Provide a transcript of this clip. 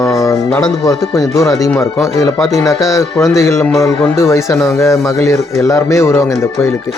நடந்து போகிறதுக்கு கொஞ்சம் தூரம் அதிகமாக இருக்கும். இதில் பார்த்தீங்கன்னாக்கா குழந்தைகள் முதல் கொண்டு வயசானவங்க, மகளிர் எல்லாருமே வருவாங்க இந்த கோயிலுக்கு.